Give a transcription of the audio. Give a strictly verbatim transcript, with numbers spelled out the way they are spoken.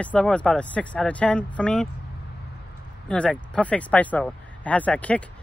Level is about a six out of ten for me. It was like perfect spice level. It has that kick.